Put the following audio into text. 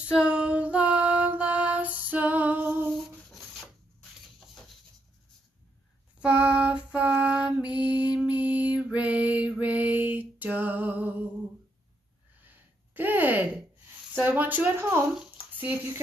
So, la, la, so. Fa, fa, mi, mi, re, re, do. Good. So I want you at home, see if you can.